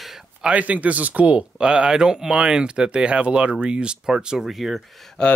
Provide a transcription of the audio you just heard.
I think this is cool. I don't mind that they have a lot of reused parts over here.